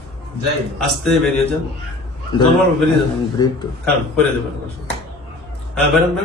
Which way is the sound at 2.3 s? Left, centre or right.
Centre.